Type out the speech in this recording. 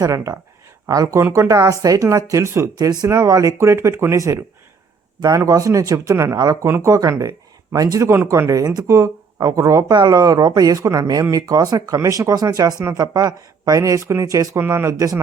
వాళ్ళు కొనుక్కుంటే ఆ సైట్లు నాకు తెలుసు, తెలిసినా వాళ్ళు ఎక్కువ రేటు పెట్టి కొనేశారు. దానికోసం నేను చెప్తున్నాను, అలా కొనుక్కోకండి, మంచిది కొనుక్కోండి. ఎందుకు ఒక రూపాయి రూపాయి వేసుకున్నాను, మేము మీకోసం కమిషన్ కోసమే చేస్తున్నాం తప్ప పైన వేసుకుని చేసుకుందాం అనే ఉద్దేశం.